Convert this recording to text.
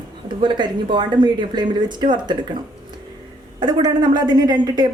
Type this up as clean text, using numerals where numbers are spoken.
അതുപോലെ കരിഞ്ഞു പോകാണ്ട് മീഡിയം ഫ്ലെയിമിൽ വെച്ചിട്ട് വറുത്തെടുക്കണം. അതുകൂടാതെ നമ്മൾ അതിന് 2 ടേബിൾ